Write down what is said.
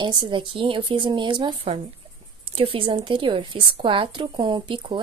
Essa daqui eu fiz a mesma forma que eu fiz a anterior. Fiz 4 com o picô.